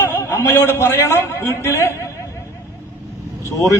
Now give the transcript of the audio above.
അമ്മയോട് പറയണം, വീട്ടില് ചോറിന്.